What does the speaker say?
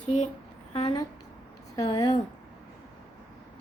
않았어요.